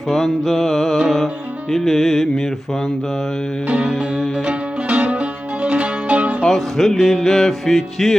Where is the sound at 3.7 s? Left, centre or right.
Right.